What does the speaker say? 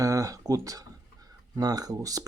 Кут нахилу.